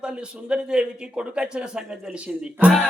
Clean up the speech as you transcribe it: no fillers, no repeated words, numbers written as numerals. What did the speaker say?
తల్లి సుందరిదేవికి కొడుకు వచ్చిన సంగతి తెలిసింది.